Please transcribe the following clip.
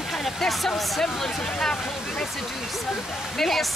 There's some semblance of apple residue somewhere. Maybe a